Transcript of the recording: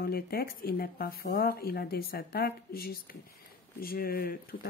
Les textes, il n'est pas fort, il a des attaques jusque je tout.